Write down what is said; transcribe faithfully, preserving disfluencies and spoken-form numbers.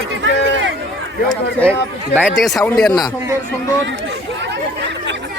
বাইরে থেকে সাউন্ড দেন না। সুন্দর সুন্দর।